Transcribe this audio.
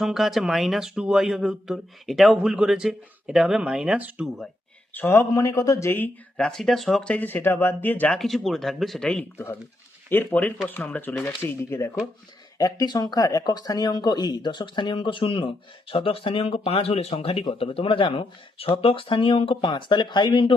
সংখ্যা আছে -2y হবে উত্তর, এটাও ভুল করেছে, এটা হবে -2y। সহগ মনে কত, যেই রাশিটা সহগ চাইছে সেটা বাদ দিয়ে যা কিছু পড়ে থাকবে সেটাই লিখতে হবে। এর পরের প্রশ্ন আমরা চলে যাচ্ছি এইদিকে দেখো, একটি সংখ্যার একক স্থানীয় অঙ্ক ই, দশক স্থানীয় অঙ্ক 0, শতক স্থানীয় অঙ্ক 5 হলে সংখ্যাটি কত হবে? তোমরা জানো শতক স্থানীয় অঙ্ক 5, তাহলে 5 ইন্টু